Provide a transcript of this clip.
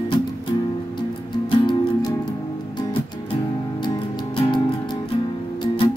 (no speech)